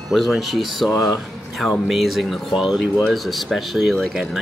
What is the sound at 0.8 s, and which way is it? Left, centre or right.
Speech, left.